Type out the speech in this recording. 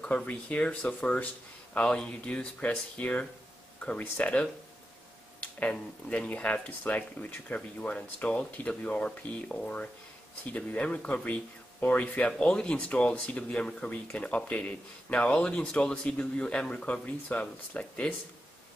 Recovery here. So first, all you need to do is press here, recovery setup, and then you have to select which recovery you want to install, TWRP or CWM recovery, or if you have already installed the CWM recovery, you can update it. Now I already installed the CWM recovery, so I will select this.